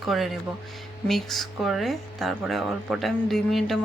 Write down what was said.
করে নেব। মিক্স করে তারপরে অল্প টাইম 2 মিনিটের।